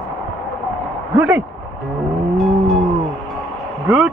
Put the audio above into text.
Goody. Good.